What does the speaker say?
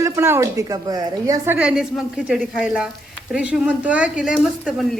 पण आवडते का? बरं, या सगळ्यांनीच मग खिचडी खायला. रिशू म्हणतोय की लय मस्त बनली.